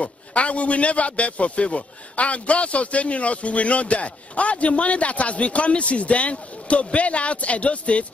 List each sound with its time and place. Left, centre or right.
0.0 s a man's voice: left